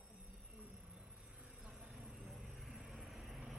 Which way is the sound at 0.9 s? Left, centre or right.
Right.